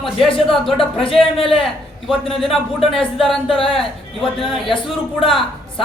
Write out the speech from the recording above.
ನಮ್ಮ ದೇಶದ ದೊಡ್ಡ ಪ್ರಜೆಯ ಮೇಲೆ ಇವತ್ತಿನ ದಿನ ಬೂಟನ್ನು ಎಸೆದಿದ್ದಾರೆ ಅಂತಾರೆ. ಇವತ್ತಿನ ಹೆಸರು ಕೂಡ.